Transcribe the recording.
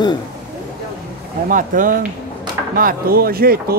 Vai matando. Matou, ajeitou.